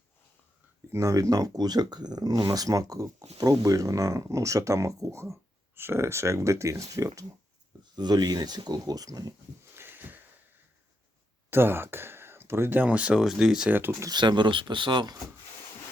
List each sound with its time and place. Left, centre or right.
0.9 s speech: right
7.9 s speech: right
9.7 s a sound: right
11.5 s speech: right; by 13.2 s centre
13.2 s speech: centre
13.7 s speech: right
14.1 s speech: right